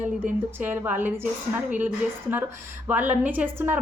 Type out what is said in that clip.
ఇది ఎందుకు చేయాలి, వాళ్ళు ఇది చేస్తున్నారు, వీళ్ళు ఇది చేస్తున్నారు, వాళ్ళు అన్నీ చేస్తున్నారు.